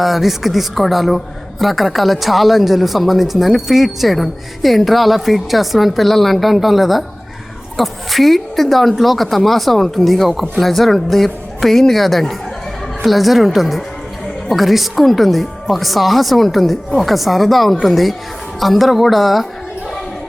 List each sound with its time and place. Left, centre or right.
0.0 s a woman's voice: centre